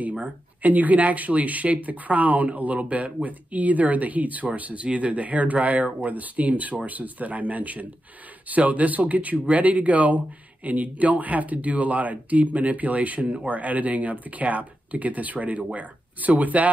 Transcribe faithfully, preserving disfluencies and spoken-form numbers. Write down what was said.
And you can actually shape the crown a little bit with either of the heat sources, either the hair dryer or the steam sources that I mentioned. So this will get you ready to go, and you don't have to do a lot of deep manipulation or editing of the cap to get this ready to wear. So with that,